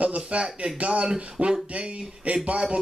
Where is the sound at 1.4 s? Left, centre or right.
Right.